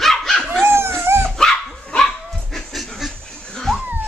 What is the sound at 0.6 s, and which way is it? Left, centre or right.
Dog, right.